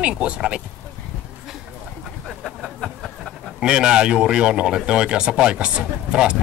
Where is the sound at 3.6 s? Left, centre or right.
Centre.